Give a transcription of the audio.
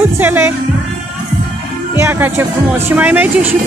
Ia ca ce frumos. Și mai merge și